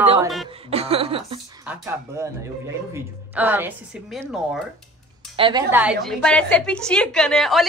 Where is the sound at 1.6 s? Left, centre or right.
Centre.